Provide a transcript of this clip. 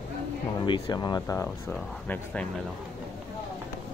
Mga busy ang mga tao, so next time na lang.